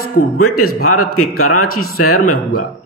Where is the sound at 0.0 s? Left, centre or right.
Left.